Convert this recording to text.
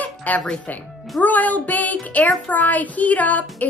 Everything. Broil, bake, air fry, heat up.